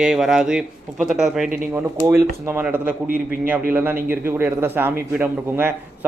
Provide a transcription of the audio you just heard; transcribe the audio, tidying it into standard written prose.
வராது. 38வது பாயிண்ட், நீங்கள் வந்து கோவிலுக்கு சொந்தமான இடத்துல குடியிருப்பீங்க. அப்படி இல்லைன்னா நீங்கள் இருக்கக்கூடிய இடத்துல சாமி பீடம் இருக்குங்க. ஸோ.